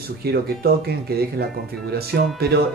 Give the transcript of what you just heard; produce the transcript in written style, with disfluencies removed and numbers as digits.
Sugiero que toquen, que dejen la configuración, pero